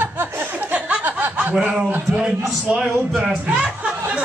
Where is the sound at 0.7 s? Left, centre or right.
Right.